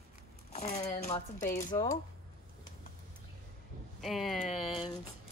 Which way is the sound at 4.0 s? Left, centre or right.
Centre.